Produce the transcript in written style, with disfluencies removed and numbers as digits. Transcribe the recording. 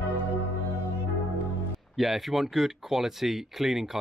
Yeah, if you want good quality cleaning content,